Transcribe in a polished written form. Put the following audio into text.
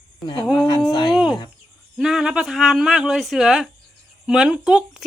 นะฮะ โอ้โห มาหั่นใส่นะครับ น่ารับประทานมากเลยเสือ เหมือนกุ๊ก